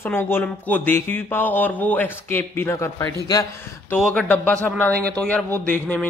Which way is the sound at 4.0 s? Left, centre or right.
Centre.